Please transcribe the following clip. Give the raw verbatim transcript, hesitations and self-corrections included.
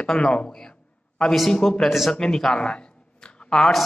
नौ हो गया। अब इसी को प्रतिशत में निकालना है। आठ।